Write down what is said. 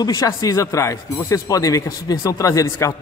Subchassis atrás, que vocês podem ver que a suspensão traseira desse carro